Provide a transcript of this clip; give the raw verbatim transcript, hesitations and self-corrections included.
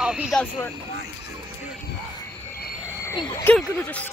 Oh, he does work. Gonna just.